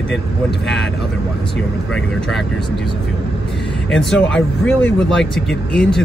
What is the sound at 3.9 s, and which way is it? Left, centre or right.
Speech, centre.